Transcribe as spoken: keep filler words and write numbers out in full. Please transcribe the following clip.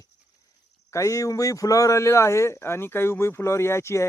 काही उंबई फुलावर आलेला आहे आणि काही उंबई फुलावर यायची आहे.